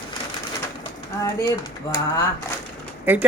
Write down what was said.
আরে বাহ! এটা।